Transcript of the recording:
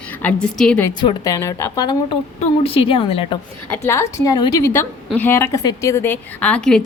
Adjust ചെയ്ത് വെച്ച് കൊടുത്തതാണ് കേട്ടോ. അപ്പോൾ അതങ്ങോട്ട് ഒട്ടും അങ്ങോട്ട് ശരിയാവുന്നില്ല കേട്ടോ. അറ്റ് ലാസ്റ്റ് ഞാൻ ഒരുവിധം ഹെയറൊക്കെ സെറ്റ് ചെയ്തതേ ആക്കി.